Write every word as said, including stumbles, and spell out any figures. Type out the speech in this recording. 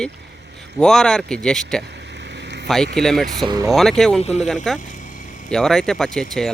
ఓఆర్ఆర్కి just five kilometres లోనకే ఉంటుంది కనుక ఎవరైతే పర్చేజ్ చేయాలి.